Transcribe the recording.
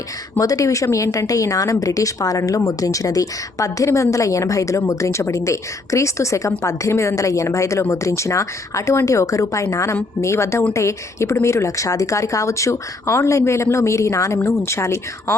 మొదటి విషయం ఏంటంటే ఈ నాణెం బ్రిటిష్ పాలనలో ముద్రించినది. 1885లో ముద్రించబడింది. క్రీస్తు శకం 1885లో ముద్రించిన అటువంటి 1 రూపాయి నాణెం మీ వద్ద ఉంటే ఇప్పుడు మీరు లక్షాధికారి కావచ్చు. ఆన్లైన్ వేలంలో మీరు ఈ నాణెంను ఉంచాలి.